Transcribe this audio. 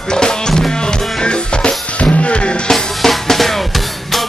It's all down, 100. Yo.